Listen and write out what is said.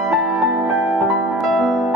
(no speech)